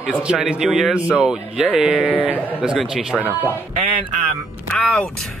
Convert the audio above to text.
It's Chinese New Year, so yeah. Let's go and change right now. And I'm out.